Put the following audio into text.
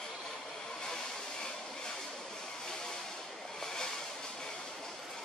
(no speech)